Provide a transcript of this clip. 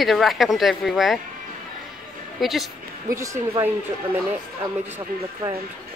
Around everywhere. We're just in the range at the minute, and we're just having a look around.